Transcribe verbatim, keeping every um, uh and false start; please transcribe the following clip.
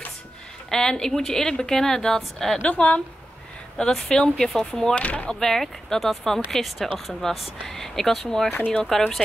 En ik moet je eerlijk bekennen dat, uh, doeg man, dat het filmpje van vanmorgen op werk, dat dat van gisterochtend was. Ik was vanmorgen niet om kwart over.